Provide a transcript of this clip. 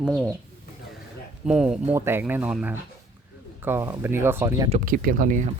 โม่แตกแน่นอนนะครับ ก็วันนี้ก็ขออนุญาตจบคลิปเพียงเท่านี้ครับ